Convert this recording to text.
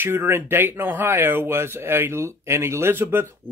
Shooter in Dayton, Ohio was an Elizabeth